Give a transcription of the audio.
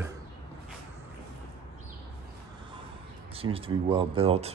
Seems to be well built.